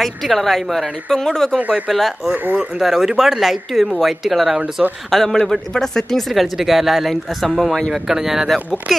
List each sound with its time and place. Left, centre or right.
0.0 s speech: centre
5.1 s a man's voice: centre